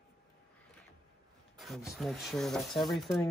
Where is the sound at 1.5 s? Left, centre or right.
Centre.